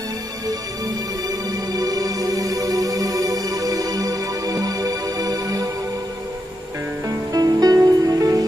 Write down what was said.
(no speech)